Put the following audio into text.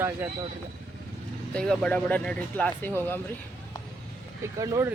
ಆಗ್ಯದ ನೋಡ್ರಿ. ಈಗ. ಬಡ ಬಡ ನಡ್ರಿ, ಕ್ಲಾಸಿಗೆ ಹೋಗಮ್ರಿ. ಈ ಕಡೆ ನೋಡ್ರಿ.